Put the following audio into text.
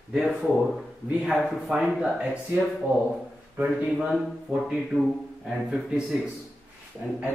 Therefore, we have to find the HCF of 21, 42 and 56, and